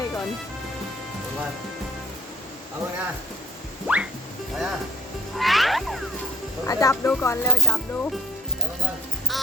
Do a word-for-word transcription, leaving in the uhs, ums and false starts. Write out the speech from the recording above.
ก่อน เอามา เอามานะ เอานะ อ่ะจับดูก่อนเร็วจับดู เอามา